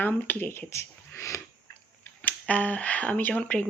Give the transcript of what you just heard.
নাম কি রেখেছি? আমি যখন প্রেগনেন্ট।